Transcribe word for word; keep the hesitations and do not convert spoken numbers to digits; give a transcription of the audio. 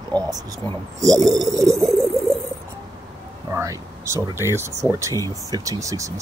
Off. It's going to. All right. So today is the fourteenth, fifteenth, sixteenth.